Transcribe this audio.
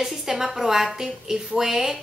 El sistema Proactiv y fue